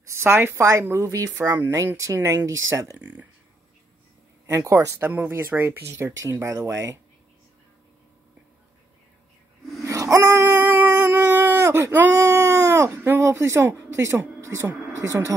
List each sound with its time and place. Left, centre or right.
0.0 s speech: right
0.7 s speech: right
3.0 s speech: right
4.5 s speech: right
5.0 s speech: right
9.8 s a sound: right
12.2 s speech: right